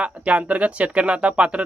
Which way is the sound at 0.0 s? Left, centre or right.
Right.